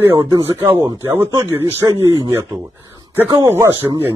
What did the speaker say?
Бензоколонки, а в итоге решения и нету. Каково ваше мнение?